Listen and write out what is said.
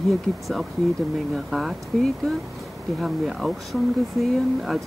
Hier gibt es auch jede Menge Radwege, die haben wir auch schon gesehen. Also